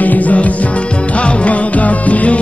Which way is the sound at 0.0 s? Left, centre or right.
Left.